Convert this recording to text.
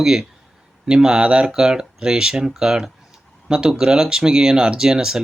ಹೋಗಿ ನಿಮ್ಮ Aadhaar card, ration card ಮತ್ತು ಗೃಹಲಕ್ಷ್ಮಿಗೆ ಏನು ಅರ್ಜಿಯನ್ನು.